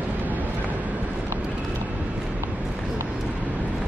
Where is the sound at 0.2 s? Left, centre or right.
Right.